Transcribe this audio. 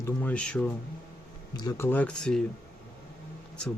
Думаю, що для колекції це.